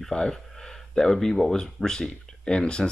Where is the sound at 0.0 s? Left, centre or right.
Centre.